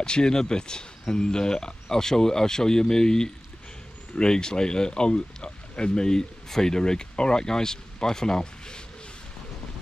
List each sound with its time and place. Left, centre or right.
0.0 s speech: left